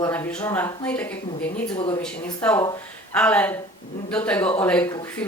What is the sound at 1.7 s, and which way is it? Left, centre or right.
Speech, centre.